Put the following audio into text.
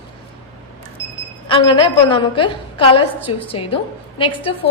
അങ്ങനെ ഇപ്പോൾ നമുക്ക് കളേഴ്സ് ചൂസ് ചെയ്തു. നെക്സ്റ്റ്.